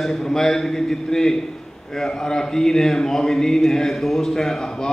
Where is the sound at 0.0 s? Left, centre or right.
Centre.